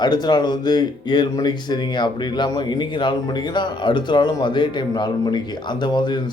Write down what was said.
அடுத்த நாள் வந்து 7 மணிக்கு சரிங்க. அப்படி இல்லாமல் இன்றைக்கி 4 மணிக்குன்னா அடுத்த நாளும் அதே டைம் 4 மணிக்கு அந்த மாதிரி.